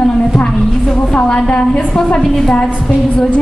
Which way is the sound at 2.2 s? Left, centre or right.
Centre.